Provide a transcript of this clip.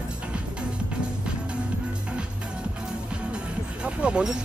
하프가 먼저.